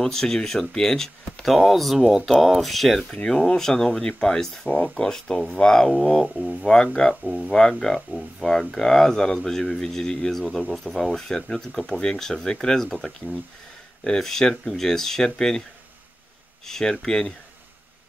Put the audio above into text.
3,95. To złoto w sierpniu, szanowni państwo, kosztowało, uwaga, uwaga, uwaga, zaraz będziemy wiedzieli, ile złoto kosztowało w sierpniu, tylko powiększę wykres, bo taki w sierpniu, gdzie jest sierpień, sierpień,